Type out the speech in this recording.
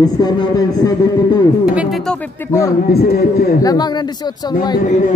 Score natin 72. 72-54. Ng 18. Lamang ng 18 ang white.